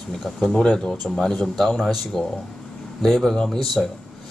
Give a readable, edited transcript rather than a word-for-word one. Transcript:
그 노래도 좀 많이 좀 다운하시고 네이버에 가면 있어요.